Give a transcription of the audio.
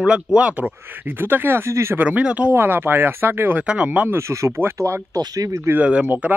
Anular 4. Y tú te quedas así y dices, pero mira toda la payasada que ellos están armando en su supuesto acto cívico y de democracia.